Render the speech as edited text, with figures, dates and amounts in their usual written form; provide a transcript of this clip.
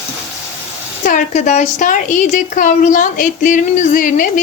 Arkadaşlar, iyice kavrulan etlerimin üzerine